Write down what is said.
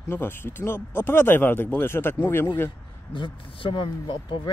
No właśnie, no opowiadaj, Waldek, bo wiesz, ja tak mówię, mówię. No, co mam opowiadać?